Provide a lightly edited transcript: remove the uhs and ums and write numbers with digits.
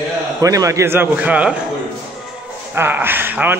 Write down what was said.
Kuone magezi akukhala. Ah, awa.